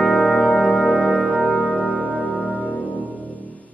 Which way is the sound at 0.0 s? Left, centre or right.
Centre.